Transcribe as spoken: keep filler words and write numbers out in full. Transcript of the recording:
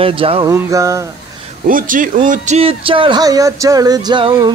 जाऊंगा, ऊंची ऊंची चढ़ाइयाँ चढ़ जाऊंगा।